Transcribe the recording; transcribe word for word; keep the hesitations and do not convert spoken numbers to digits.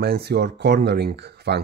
Your cornering function.